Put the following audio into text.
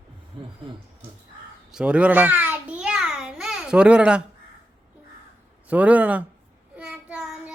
Sorry പറടാ. Sorry പറടാ. Sorry പറടാ.